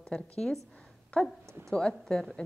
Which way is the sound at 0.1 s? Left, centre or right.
Centre.